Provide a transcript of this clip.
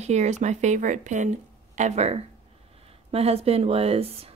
Here's my favorite pin ever. My husband was